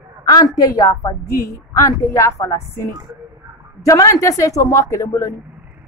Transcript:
An tɛ yafa bi, an tɛ yafa la sini. Jamana in tɛ se co mɔgɔ kelen bolo ni.